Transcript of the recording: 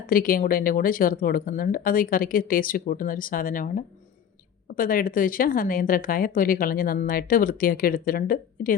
കത്തിരിക്കയും കൂടെ അതിന്റെ കൂടെ ചേർത്ത് കൊടുക്കുന്നുണ്ട്. അത് ഈ കറിക്ക് ടേസ്റ്റ് കൂട്ടുന്ന ഒരു സാധനമാണ്. അപ്പോൾ ഇതെടുത്ത് വെച്ച് ആ നേന്ത്രക്കായ തൊലി കളഞ്ഞ് നന്നായിട്ട് വൃത്തിയാക്കി എടുത്തിട്ടുണ്ട്. ഇനി.